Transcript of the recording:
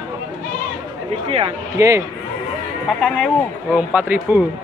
Iki ya. Nggih. 4.000. Oh, 4.000.